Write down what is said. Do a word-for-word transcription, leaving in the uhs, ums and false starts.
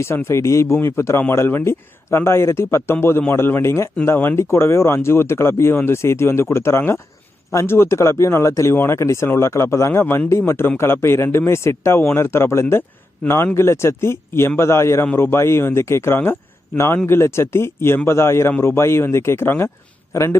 Seven five D I Bhoomiputra model வண்டி, ரெண்டாயிரத்தி பத்தொம்போது மாடல் வண்டிங்க. இந்த வண்டி கூடவே ஒரு அஞ்சு கொத்து கலப்பையும் வந்து சேர்த்து வந்து கொடுத்துறாங்க. அஞ்சு கொத்து கலப்பையும் நல்ல தெளிவான கண்டிஷன் உள்ள கலப்பை தாங்க. வண்டி மற்றும் கலப்பை ரெண்டுமே செட்டாக ஓனர் தரப்புலேருந்து நான்கு லட்சத்தி எண்பதாயிரம் ரூபாய் வந்து கேட்குறாங்க. நான்கு லட்சத்தி எண்பதாயிரம் ரூபாய் வந்து கேட்குறாங்க. ரெண்டு.